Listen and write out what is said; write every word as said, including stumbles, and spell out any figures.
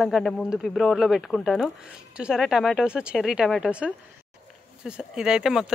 కంటే ముందు ఫిబ్రవరిలో పెట్టుకుంటాను. చూసారా tomatoes, cherry tomatoes చూసా. ఇదైతే మొత్తం.